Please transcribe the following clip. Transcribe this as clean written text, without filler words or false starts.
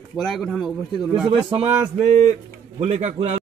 बोलाएको ठाउँमा उपस्थित हुनुभएको त्यसो भए छ। समाजले बोलेका कुरा।